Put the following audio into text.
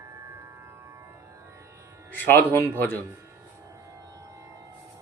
সাধন ভজন।